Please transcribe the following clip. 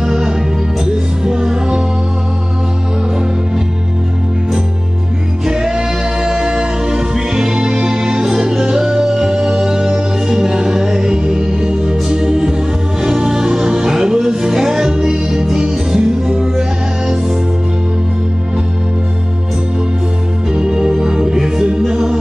This far. Can you feel the love tonight? I was LED to rest. It's enough.